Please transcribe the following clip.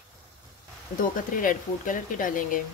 2 कतरे red food colour के डालेंगे।